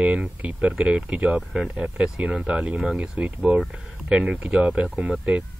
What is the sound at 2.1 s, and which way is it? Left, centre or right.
Speech, centre.